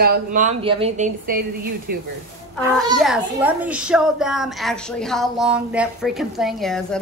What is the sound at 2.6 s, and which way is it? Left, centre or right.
A child's voice, centre.